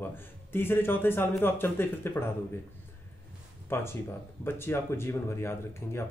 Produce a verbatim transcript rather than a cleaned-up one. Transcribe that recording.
तीसरे चौथे साल में तो आप चलते फिरते पढ़ा दोगे। पांचवी बात, बच्चे आपको जीवन भर याद रखेंगे। आप।